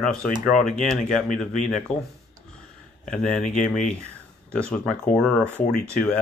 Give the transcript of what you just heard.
Enough, so he drawed again and got me the V nickel. And then he gave me, this was my quarter, a 42L.